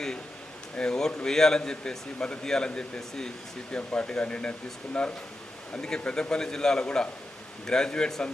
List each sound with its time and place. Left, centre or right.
0.8 s a man's voice: centre
5.7 s a man's voice: centre